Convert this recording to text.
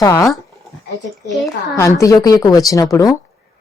అంతియొకయకు వచ్చినప్పుడు.